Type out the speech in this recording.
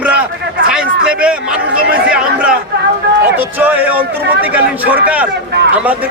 আমরা সায়েন্স ল্যাবে মানুষ জমেছি আমরা, অথচ এই অন্তর্বর্তীকালীন সরকার আমাদের।